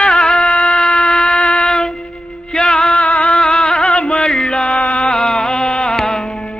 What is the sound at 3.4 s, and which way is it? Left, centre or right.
Music, left.